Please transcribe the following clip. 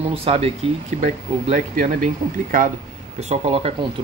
Mundo sabe aqui que o Black Piano é bem complicado. O pessoal coloca controle.